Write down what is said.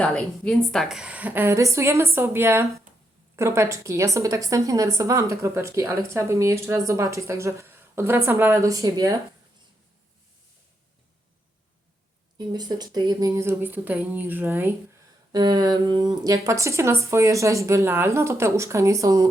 Dalej, więc tak, rysujemy sobie kropeczki. Ja sobie tak wstępnie narysowałam te kropeczki, ale chciałabym je jeszcze raz zobaczyć, także odwracam lalę do siebie. I myślę, czy tej jednej nie zrobić tutaj niżej. Jak patrzycie na swoje rzeźby lal, no to te uszka nie są